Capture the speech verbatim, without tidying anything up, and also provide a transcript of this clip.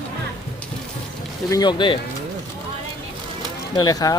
จะเป็นโยกดิ เลือกเลยครับ